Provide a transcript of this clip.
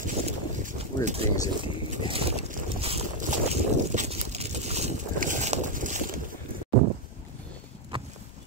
Weird things indeed.